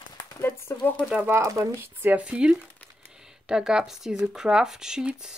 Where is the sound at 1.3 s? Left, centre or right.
Right.